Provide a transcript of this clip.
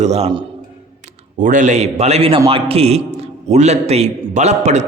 தான் உடலை பலவீனமாக்கி உள்ளத்தை பலப்படுத்த.